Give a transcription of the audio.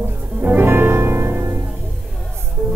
(no speech)